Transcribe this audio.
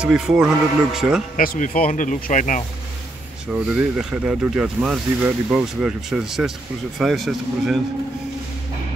To be 400 lux, hè? Has to be 400 lux right now. Zo, daar doet hij automatisch, die bovenste werkt op 66%, 65%.